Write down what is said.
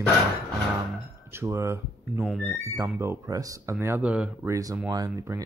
To a normal dumbbell press. And the other reason why I only bring it